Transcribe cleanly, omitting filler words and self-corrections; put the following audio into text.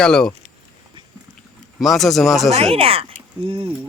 গেল। মাছ আছে, মাছ আছে। হুম।